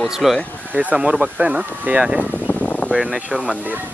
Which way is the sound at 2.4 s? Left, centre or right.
Left.